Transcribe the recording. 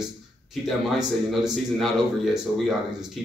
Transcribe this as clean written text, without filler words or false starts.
Keep that mindset, you know, the season not over yet, so we got to just keep.